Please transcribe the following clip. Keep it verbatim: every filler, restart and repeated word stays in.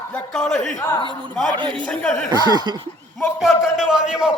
எக்காலை நாட்டு இசைகள் முப்பத்தி ரெண்டு வாத்தியமா.